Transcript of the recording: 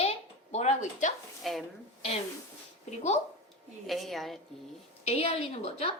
뭐라고 있죠? M. M. 그리고 ARE. ARE는 뭐죠?